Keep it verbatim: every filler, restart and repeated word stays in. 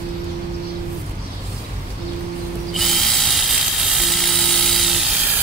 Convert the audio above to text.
(no speech)